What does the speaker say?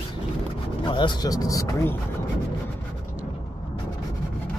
Oh, that's just a screen.